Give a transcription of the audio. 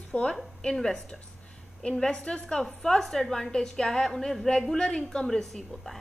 For investors. Investors का first advantage क्या है? उन्हें regular income receive होता है।